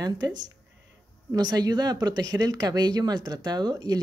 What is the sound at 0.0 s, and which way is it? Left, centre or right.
Speech, right.